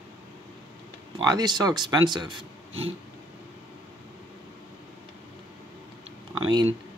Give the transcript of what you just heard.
Why are these so expensive? I mean,